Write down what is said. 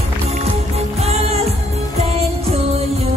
Birthday to you.